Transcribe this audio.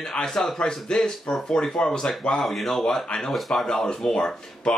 I saw the price of this for $44. I was like, wow, you know what? I know it's $5 more, but